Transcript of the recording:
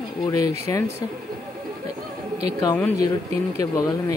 वो रेजिस्टेंस 5103 के बगल में।